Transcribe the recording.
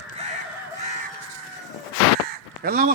Yellamma.